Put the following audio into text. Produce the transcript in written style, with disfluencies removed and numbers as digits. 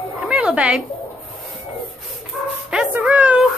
Come here, little babe. Bessaroo.